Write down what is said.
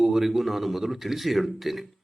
ನಾನು ಮೊದಲು ತಿಳಿಸಿ ಹೇಳುತ್ತೇನೆ.